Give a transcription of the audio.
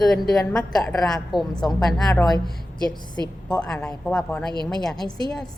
กินเดือนมกราคม 2570 เพราะอะไร เพราะว่าผอ.น้อยเองไม่อยากให้เสีย